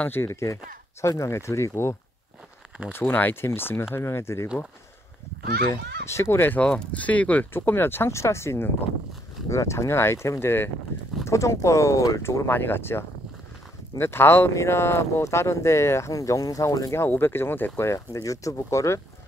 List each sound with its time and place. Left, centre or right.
0.1 s speech: left
2.9 s speech: left
6.0 s speech: left
6.6 s speech: left
7.5 s speech: left
9.5 s speech: left
11.2 s speech: left
12.2 s speech: left
14.5 s speech: left
16.1 s speech: left
17.1 s speech: left
17.8 s speech: left